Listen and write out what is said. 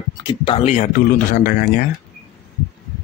Kita lihat dulu untuk sandangannya.